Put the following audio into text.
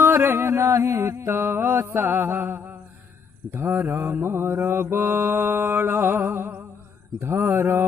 ନାହିଁ ତ ସାହା, ଧରମର ବଳ ଧର।